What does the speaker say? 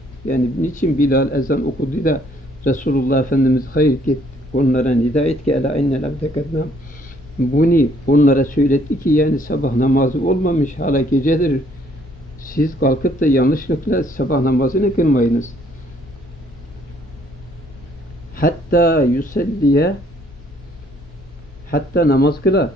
Yani niçin Bilal ezan okudu da Resulullah Efendimiz hayır git onlara nida et ki ela innel abde kad nam. Bunu onlara söyletti ki yani sabah namazı olmamış, hala gecedir. Siz kalkıp da yanlışlıkla sabah namazını kılmayınız. Hatta yusalliye, hatta namaz kıla.